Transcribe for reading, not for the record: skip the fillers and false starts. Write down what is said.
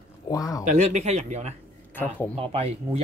ว้าว แต่เลือกได้แค่อย่างเดียวนะ ครับผม ต่อไปงู